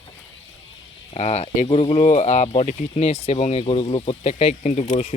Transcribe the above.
এই গরুগুলো body fitness এবং এই গরুগুলো প্রত্যেকটাই কিন্তু গরু।